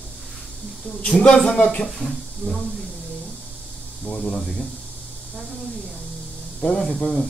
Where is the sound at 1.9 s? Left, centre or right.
Centre.